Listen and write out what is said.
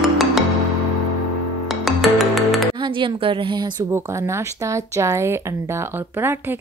हाँ जी, हम कर रहे हैं सुबह का नाश्ता, चाय, अंडा और पराठे।